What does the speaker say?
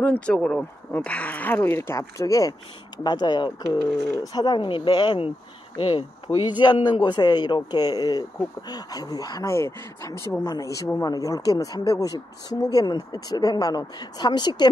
오른쪽으로 바로 이렇게 앞쪽에 맞아요. 그 사장님이 맨, 예, 보이지 않는 곳에 이렇게, 예, 아이고, 하나에 35만원, 25만원, 10개면 350, 20개면 700만원, 30개.